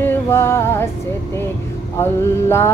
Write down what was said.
वास्ते। अल्लाह।